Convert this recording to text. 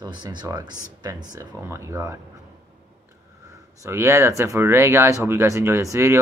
Those things are expensive. Oh my god. So yeah, that's it for today, guys. Hope you guys enjoyed this video.